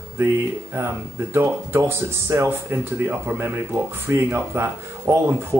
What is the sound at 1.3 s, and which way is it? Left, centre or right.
Speech, right.